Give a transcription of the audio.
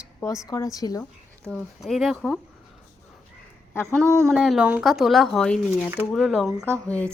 Pause করা ছিল। তো এই দেখো, এখনও মানে লঙ্কা তোলা হয়নি, এতগুলো লঙ্কা হয়েছে।